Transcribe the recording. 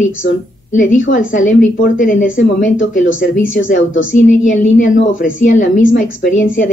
Erickson, le dijo al Salem Reporter en ese momento que los servicios de autocine y en línea no ofrecían la misma experiencia de